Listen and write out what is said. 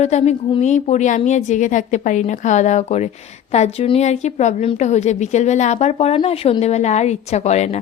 তো আমি ঘুমিয়েই পড়ি, আমি আর জেগে থাকতে পারি না খাওয়া দাওয়া করে, তার জন্যই আর কি প্রবলেমটা হয়ে যায়। বিকেলবেলা আবার পড়ানো, আর সন্ধেবেলা আর ইচ্ছা করে না।